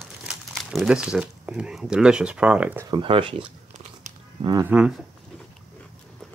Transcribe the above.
But this is a delicious product from Hershey's.